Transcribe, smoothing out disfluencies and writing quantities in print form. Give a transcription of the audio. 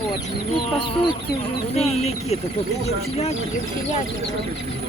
І пасуться вже. Вони які, то тоді всілякі. І всілякі.